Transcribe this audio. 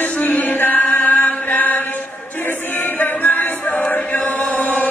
Шти да правиш, че си бе майстор.